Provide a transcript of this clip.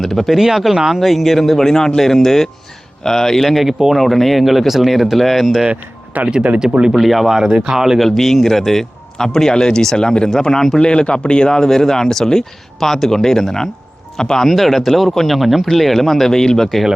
இப்போ பெரியாக்கள் நாங்கள் இங்கேருந்து வெளிநாட்டில் இருந்து இலங்கைக்கு போன உடனே எங்களுக்கு சில நேரத்தில் இந்த தளிச்சு தளிச்சு புள்ளி புள்ளியாக வாரது, காலுகள் வீங்கிறது, அப்படி அலர்ஜிஸ் எல்லாம் இருந்தது. அப்போ நான் பிள்ளைகளுக்கு அப்படி ஏதாவது வருதான்னு சொல்லி பார்த்து கொண்டே இருந்தேன் நான். அப்போ அந்த இடத்துல ஒரு கொஞ்சம் கொஞ்சம் பிள்ளைகளும் அந்த வெயில் வெக்கைகளை.